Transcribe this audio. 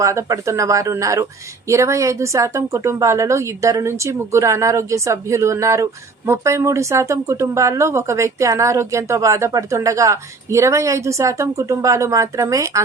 బాధపడుతున్న వారు ఉన్నారు. 25% కుటుంబాలలో ఇద్దరు నుంచి ముగ్గురు అనారోగ్య సభ్యులు ఉన్నారు. 33% కుటుంబాల్లో ఒక వ్యక్తి అనారోగ్యంతో బాధపడుతుండగా 25% కుటుంబాలు మాత్రమే.